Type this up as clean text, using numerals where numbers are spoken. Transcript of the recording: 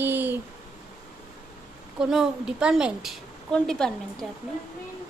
কোনো ডিপার্টমেন্ট, কোন ডিপার্টমেন্টে আপনি?